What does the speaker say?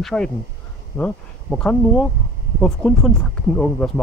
Entscheiden. Ne? Man kann nur aufgrund von Fakten irgendwas machen.